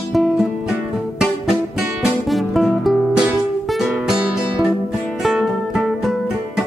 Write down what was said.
(no speech)